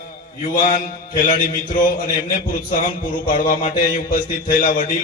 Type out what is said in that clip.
યુવાન ખેલાડી મિત્રો અને એમને પ્રોત્સાહન પૂરું પાડવા માટે અહીં ઉપસ્થિત થયેલા વડીલો.